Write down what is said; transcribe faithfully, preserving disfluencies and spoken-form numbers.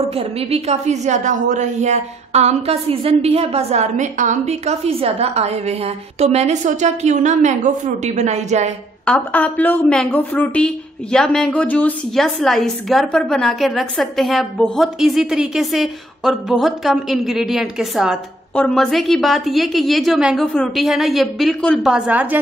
और गर्मी भी काफ़ी ज़्यादा हो रही है, आम का सीज़न भी है, बाजार में आम भी काफ़ी ज़्यादा आए हुए हैं, तो मैंने सोचा क्यों ना मैंगो फ्रूटी बनाई जाए। अब आप लोग मैंगो फ्रूटी या मैंगो जूस या स्लाइस घर पर बना के रख सकते हैं बहुत इजी तरीके से और बहुत कम इंग्रेडिएंट के साथ। और मज़े की बात ये कि ये जो मैंगो फ्रूटी है ना, ये बिल्कुल बाजार जैसी।